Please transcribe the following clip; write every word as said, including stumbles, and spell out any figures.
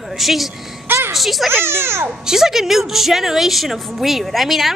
She's she's like a new she's like a new generation of weird. I mean, I don't.